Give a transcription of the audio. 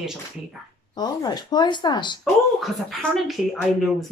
Potato peeler. All right. Why is that? Oh, because apparently I lose